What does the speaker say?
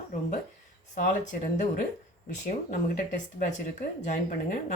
ரொம்ப சாலச்சிறந்த ஒரு விஷயம். நம்மக்கிட்ட டெஸ்ட் பேட்ச் இருக்குது, ஜாயின் பண்ணுங்கள்.